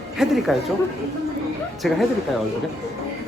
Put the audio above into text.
해드릴까요, 좀? 제가 해드릴까요, 얼굴에?